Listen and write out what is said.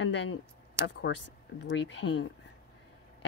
And then, of course, repaint.